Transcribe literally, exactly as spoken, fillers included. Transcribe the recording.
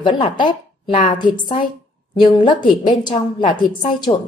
Vẫn là tép, là thịt xay, nhưng lớp thịt bên trong là thịt xay trộn.